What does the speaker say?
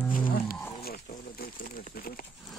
Nema šta onda doći, se doći.